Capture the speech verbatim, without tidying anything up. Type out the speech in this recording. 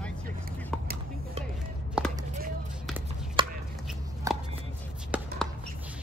Nine six two. Cinco seis.